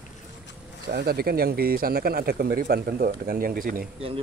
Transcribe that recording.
Soalnya tadi kan yang di sana kan ada kemiripan bentuk dengan yang di sini. Yang di